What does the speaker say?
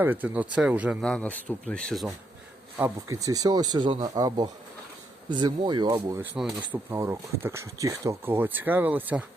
Але це вже на наступний сезон. Або в кінці цього сезону, або зимою, або весною наступного року. Так що ті, хто кого цікавилися,